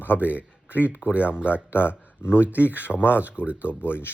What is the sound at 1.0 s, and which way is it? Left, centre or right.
Speech, right.